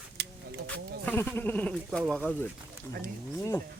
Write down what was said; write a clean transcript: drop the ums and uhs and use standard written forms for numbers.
990 อันนี้